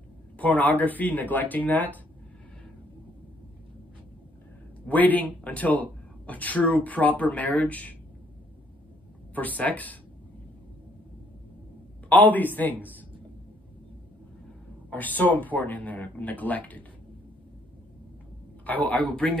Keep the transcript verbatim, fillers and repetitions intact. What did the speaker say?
Pornography, neglecting that. Waiting until a true, proper marriage for sex. All these things are so important and they're neglected. I will, I will bring